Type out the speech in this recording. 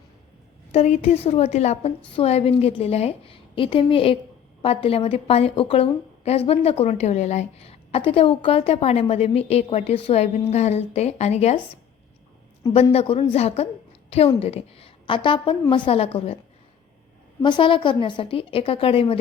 तर इथे सुरुवातीला आपण सोयाबीन घेतलेले आहे. इथे मी एक पातेल्यामध्ये पाणी उकळवून गॅस बंद करून ठेवलेला आहे. आता त्या उकळत्या पाण्यामध्ये मी एक वाटी सोयाबीन घालते आणि गॅस बंद करून झाकण ठेवून देते. आता आपण मसाला करूयात. मसाला करण्यासाठी एका कढईमध्ये.